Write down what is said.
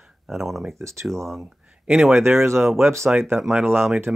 I don't want to make this too long. Anyway, there is a website that might allow me to